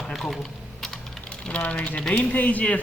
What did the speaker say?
갈 거고, 그 다음에 이제 메인 페이지에서.